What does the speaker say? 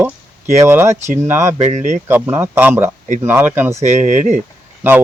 ಕೇವಲ ಚಿನ್ನ, ಬೆಳ್ಳಿ, ಕಬ್ಬಣ, ತಾಮ್ರ ಇದು ನಾಲ್ಕನ್ನು ಸೇರಿ ನಾವು.